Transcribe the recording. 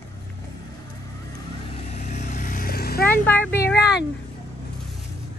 Run, Barbie, run!